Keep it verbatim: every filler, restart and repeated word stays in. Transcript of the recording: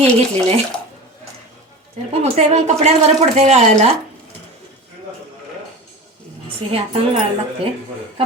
हे घेतलेलं आहे. तर पण होतंय, पण कपड्यात बरं पडतंय गाळायला. असं हे हातानं गाळायला लागते.